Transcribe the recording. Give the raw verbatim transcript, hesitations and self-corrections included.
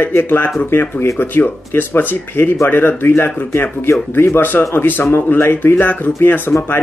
एक लाख रुपियाँ पुगेको थियो। त्यसपछि फेरि बढेर दुई लाख रुपियाँ पुग्यो। दुई वर्ष अघिसम्म उनलाई दुई लाख रुपियाँसम्म।